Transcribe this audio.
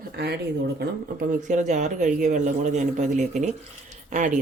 Add ചെയ്ത് കൊടുക്കണം. അപ്പോൾ മിക്സിയുടെ ജാറ് കഴുകിയ വെള്ളം കൂടെ ഞാനിപ്പോൾ അതിലേക്കിനി ആഡ് ചെയ്ത്.